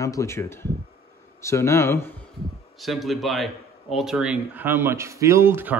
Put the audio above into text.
Amplitude. So now, simply by altering how much field current